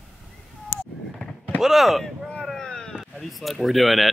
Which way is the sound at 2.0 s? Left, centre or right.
Centre.